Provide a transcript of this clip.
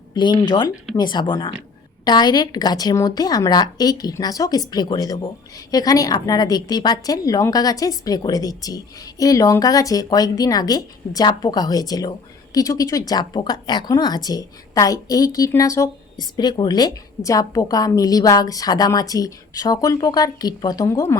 Plane জল মেশাবো না। Direct গাছের মধ্যে আমরা এই কীটনাশক স্প্রে করে দেবো। এখানে আপনারা দেখতেই পাচ্ছেন লঙ্কা গাছে স্প্রে করে দিচ্ছি। এই লঙ্কা গাছে কয়েকদিন আগে জাপ পোকা হয়েছিল, কিছু কিছু জাপ পোকা এখনও আছে। তাই এই কীটনাশক স্প্রে করলে জাপ পোকা, মিলিবাগ, সাদামাছি সকল প্রকার কীটপতঙ্গ।